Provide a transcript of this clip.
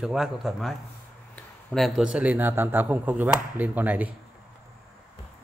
Cho các bác cho thoải mái. Hôm nay em Tuấn sẽ lên 8800 cho bác, lên con này đi.